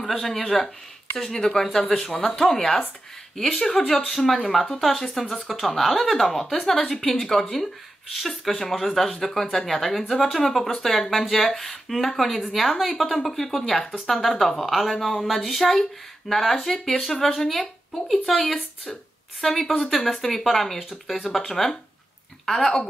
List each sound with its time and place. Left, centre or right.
0.2 s speech: centre
6.4 s a woman's voice: left
6.7 s speech: centre